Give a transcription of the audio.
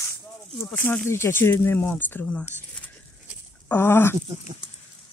Вы посмотрите, очередные монстры у нас. А.